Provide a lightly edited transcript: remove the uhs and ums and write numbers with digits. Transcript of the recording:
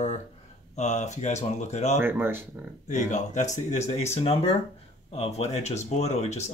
If you guys want to look it up. Wait, there you go. There's the ASIN number of what Ed just bought, or we just.